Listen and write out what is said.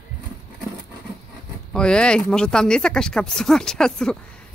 Ojej, może tam nie jest jakaś kapsuła czasu.